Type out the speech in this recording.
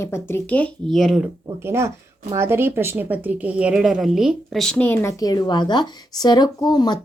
ಪತ್ರಿಕೆ 2, ಓಕೆನಾ? ಮಾದರಿ ಪ್ರಶ್ನೆ ಪತ್ರಿಕೆ 2ರಲ್ಲಿ ಪ್ರಶ್ನೆಯನ್ನು ಕೇಳುವಾಗ ಸರಕು ಮತ್ತು